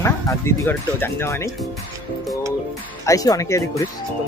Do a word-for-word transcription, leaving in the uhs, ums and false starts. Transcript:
না, আর দিদি ঘরে তো জানি না হয়নি। তো আইসি অনেকে এদিক করিস। তো।